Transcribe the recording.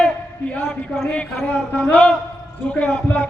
की या ठिकाणी खऱ्या अर्थानं जो काही आपला.